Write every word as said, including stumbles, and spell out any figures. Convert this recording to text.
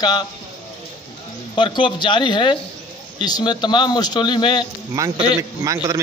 का प्रकोप जारी है। इसमें तमाम मुस्टोली में मांग पत्र में मांग पत्र में।